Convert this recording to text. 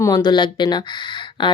মন্দ লাগবে না। আর।